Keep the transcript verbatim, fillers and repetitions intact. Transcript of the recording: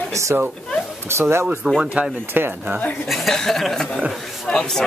So, so that was the one time in ten, huh?